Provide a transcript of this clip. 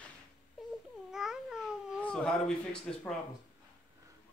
Not no more. So how do we fix this problem?